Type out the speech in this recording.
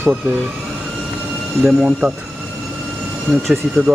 Ușor de montat. Necesită doar